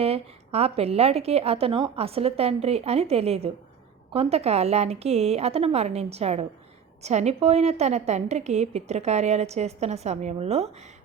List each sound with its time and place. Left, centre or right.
0.0 s a woman's voice: right